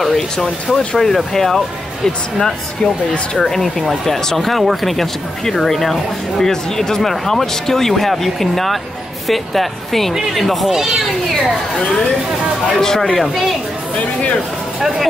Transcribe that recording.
Rate. So until it's ready to pay out, it's not skill-based or anything like that. So I'm kind of working against a computer right now because it doesn't matter how much skill you have, you cannot fit that thing in the hole. Let's try it again. Maybe here. Okay.